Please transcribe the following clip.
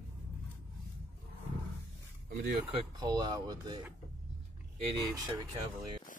I'm gonna do a quick pull out with the 88 Chevy Cavalier.